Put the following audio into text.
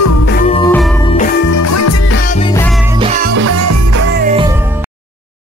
Put your loving hand out, baby.